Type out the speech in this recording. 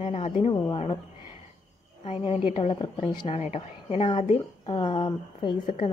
ഞാൻ അതിന് പോവാണ്. അതിന് വേണ്ടിയിട്ടുള്ള പ്രിപ്പറേഷനാണ് കേട്ടോ. ഞാൻ ആദ്യം ഫേസൊക്കെ.